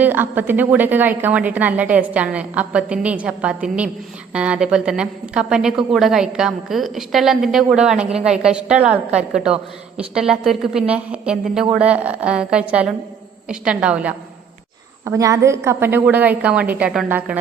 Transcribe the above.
അപ്പത്തിന്റെ കൂടെയൊക്കെ കഴിക്കാൻ വേണ്ടിയിട്ട് നല്ല ടേസ്റ്റാണ്. അപ്പത്തിന്റെയും ചപ്പാത്തിന്റെയും അതേപോലെ തന്നെ കപ്പന്റെ ഒക്കെ കൂടെ കഴിക്കാം. നമുക്ക് ഇഷ്ടമുള്ള എന്തിന്റെ കൂടെ വേണമെങ്കിലും കഴിക്കാം, ഇഷ്ടമുള്ള ആൾക്കാർക്ക് കേട്ടോ. ഇഷ്ടമില്ലാത്തവർക്ക് പിന്നെ എന്തിന്റെ കൂടെ കഴിച്ചാലും ഇഷ്ടമുണ്ടാവില്ല. അപ്പോൾ ഞാനത് കപ്പന്റെ കൂടെ കഴിക്കാൻ വേണ്ടിയിട്ടാട്ടോ ഉണ്ടാക്കണത്.